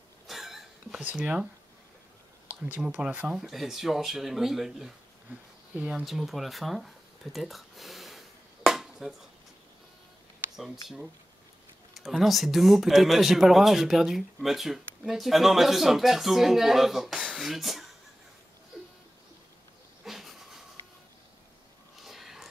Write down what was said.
Priscilla, un petit mot pour la fin. Et surenchérit ma blague. Et un petit mot pour la fin, peut-être. Peut-être. C'est un petit mot. Ah non, c'est deux mots peut-être. J'ai pas le droit, j'ai perdu. Mathieu. Ah non, Mathieu, c'est un petit mot pour la fin. Zut.